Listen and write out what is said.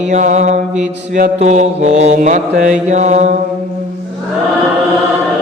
Від святого Матея.